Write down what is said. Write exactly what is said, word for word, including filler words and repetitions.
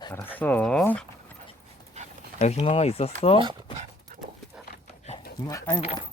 알았어. 야, 희망아 있었어? 희망, 아이고.